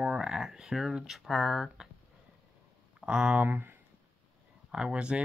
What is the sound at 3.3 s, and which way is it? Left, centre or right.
Speech, right.